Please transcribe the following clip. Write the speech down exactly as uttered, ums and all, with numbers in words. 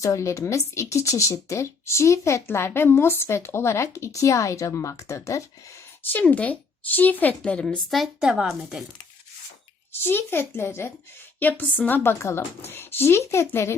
Transistörlerimiz iki çeşittir. J F E T'ler ve MOSFET olarak ikiye ayrılmaktadır. Şimdi J F E T'lerimizde devam edelim. J F E T'lerin yapısına bakalım. J F E T'lerin